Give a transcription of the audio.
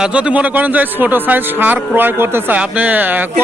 যদি মনে করেন যে ছোট সাইজ সার ক্রয় করতে চায় আপনি।